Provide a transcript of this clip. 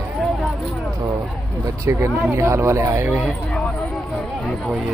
तो बच्चे के ननिहाल वाले आए हुए हैं, उनको ये।